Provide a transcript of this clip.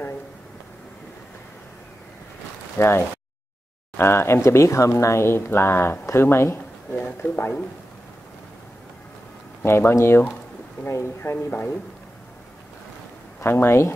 Rồi. Em cho biết hôm nay là thứ mấy? Dạ, thứ bảy. Ngày bao nhiêu? Ngày 27. Tháng mấy?